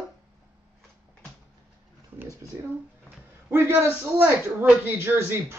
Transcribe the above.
Tony Esposito. We've got a select rookie jersey.